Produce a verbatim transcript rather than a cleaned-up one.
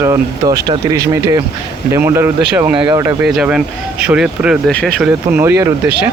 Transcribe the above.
দশটা তিরিশ মিনিটে ডেমুন্ডার উদ্দেশ্যে এবং এগারোটা পেয়ে যাবেন শরীয়তপুরের উদ্দেশ্যে, শরীয়তপুর নড়িয়ার উদ্দেশ্যে।